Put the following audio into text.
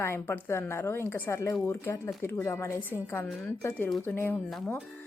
Time పడుతుంది అన్నారు. ఇంకా సర్లే ఊరికే అట్లా తిరుగుదామనేసి ఇంకా అంతా తిరుగుతూనే ఉన్నాము.